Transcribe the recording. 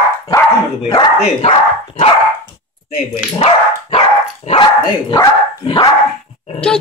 Dai boy. Dai boy. Dai boy.